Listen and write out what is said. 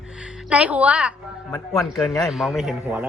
ในหัว มันอ้วนเกินไง มองไม่เห็นหัวแล้ว